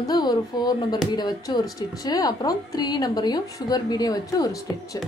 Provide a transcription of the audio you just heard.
வந்து ஒரு 4 நம்பர் பீடை வச்சு ஒரு ஸ்டிச்சு, அப்புறம் 3 நம்பரையும் சுகர் பீடையும் வச்சு ஒரு ஸ்டிச்சு.